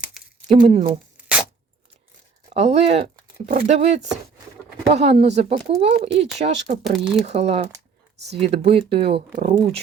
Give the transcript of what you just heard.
іменну. Але продавець погано запакував, і чашка приїхала з відбитою ручкою.